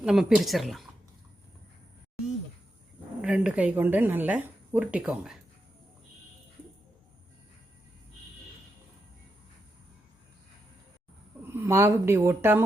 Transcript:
நம்ம பிரிச்சிடலாம். ரெண்டு கை கொண்டு நல்லா உருட்டிக்கோங்க. மாவு இப்படி ஒட்டாமல்.